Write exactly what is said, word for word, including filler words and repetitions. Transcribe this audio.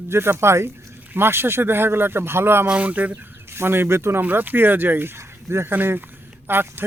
যেটা পাই, মাস শেষে দেখা গেলো একটা ভালো অ্যামাউন্টের মানে বেতন আমরা পেয়ে যাই, যেখানে এক থেকে।